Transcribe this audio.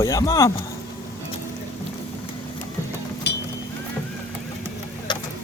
Twoja mama.